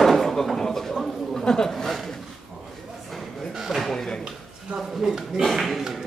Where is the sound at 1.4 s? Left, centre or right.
Centre.